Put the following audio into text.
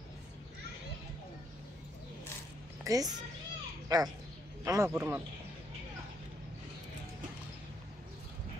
Kız al. Ama vurma.